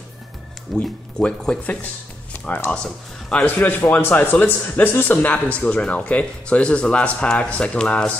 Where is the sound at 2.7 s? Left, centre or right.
Centre.